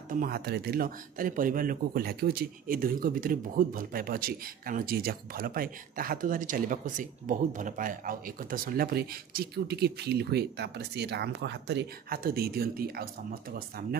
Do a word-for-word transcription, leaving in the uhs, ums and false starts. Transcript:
ତମ ହାତରେ ଦେଲ, ତାହେଲେ ପରିବାର ଲୋକକୁ ଲାଗିବ ଯେ ଏ ଦୁହିଁଙ୍କ ଭିତରେ ବହୁତ ଭଲ ପାଇବା ଅଛି, କାରଣ ଯିଏ ଯାହାକୁ ଭଲ ପାଏ ତା ହାତ ଧରି ଚାଲିବାକୁ ସେ ବହୁତ ଭଲ ପାଏ। ଆଉ ଏକଥା ଶୁଣିଲା ପରେ ଚିକୁ ଟିକେ ଫିଲ୍ ହୁଏ। ତାପରେ ସେ ରାମଙ୍କ ହାତରେ ହାତ ଦେଇଦିଅନ୍ତି ଆଉ ସମସ୍ତଙ୍କ ସାମ୍ନା।